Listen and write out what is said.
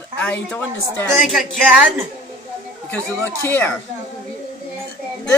I don't understand. Think again? Because you look here.